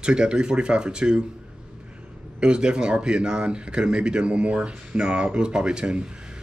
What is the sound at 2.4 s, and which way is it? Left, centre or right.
Speech, right.